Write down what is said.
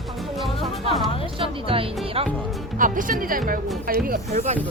방송 영상과랑 패션 디자인이랑, 아, 패션 디자인 말고, 아, 여기가 별관이거든.